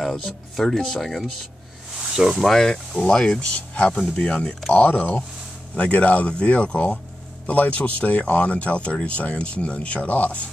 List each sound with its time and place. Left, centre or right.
0.0 s speech: centre
2.0 s snake: centre
2.5 s speech: centre; by 10.5 s left